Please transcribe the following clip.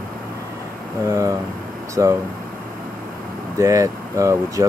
So that with